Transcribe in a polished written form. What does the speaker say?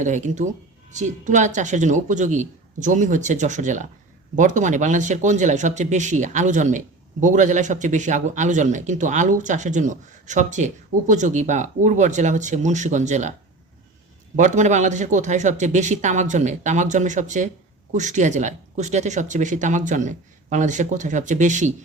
কিন্তু তুলা চাষের জন্য উপযোগী জমি হচ্ছে যশোর জেলা। বর্তমানে বাংলাদেশের কোন জেলায় সবচেয়ে বেশি আলু জন্মে? বগুড়া জেলায় সবচেয়ে বেশি আলু জন্মে, কিন্তু আলু চাষের জন্য সবচেয়ে উপযোগী বা উর্বর জেলা হচ্ছে মুন্সিগঞ্জ জেলা। বর্তমানে বাংলাদেশের কোথায় সবচেয়ে বেশি তামাক জন্মে? তামাক জন্মে সবচেয়ে কুষ্টিয়া জেলায়। কুষ্টিয়াতে সবচেয়ে বেশি তামাক জন্মে। বাংলাদেশের কোথায় সবচেয়ে বেশি